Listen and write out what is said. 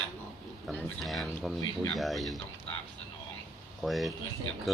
ทำงานก็มีผู้ใหญ่ คอยเกื้อ